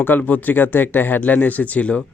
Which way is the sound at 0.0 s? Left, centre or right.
Centre.